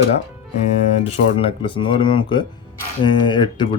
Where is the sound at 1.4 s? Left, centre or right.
Centre.